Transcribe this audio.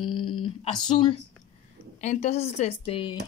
azul. Entonces,